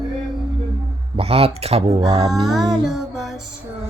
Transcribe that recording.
ভাত খাবো আমি। ভালোবাসো।